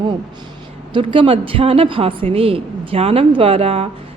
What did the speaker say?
దుర్గమధ్యాన భాసిని ధ్యానం ద్వారా.